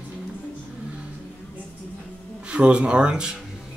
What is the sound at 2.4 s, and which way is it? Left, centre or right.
Speech, centre.